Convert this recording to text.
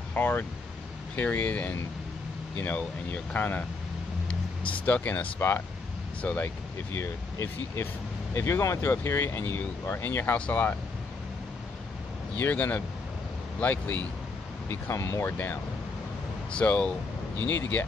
hard period and you're kind of stuck in a spot. So like if you're going through a period and you are in your house a lot, you're gonna likely become more down. So you need to get